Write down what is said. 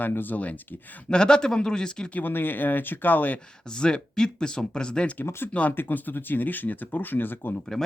Зеленський. Нагадати вам, друзі, скільки вони чекали з підписом президентським, абсолютно антиконституційне рішення, це порушення закону пряме.